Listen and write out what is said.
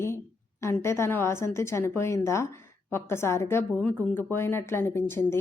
అంటే తన వాసంతి చనిపోయిందా? ఒక్కసారిగా భూమి కుంగిపోయినట్లు అనిపించింది.